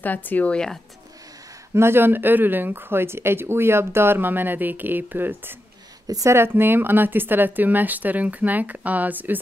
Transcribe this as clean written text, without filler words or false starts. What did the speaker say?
Manifesztációját. Nagyon örülünk, hogy egy újabb dharma menedék épült. Szeretném a nagy tiszteletű mesterünknek az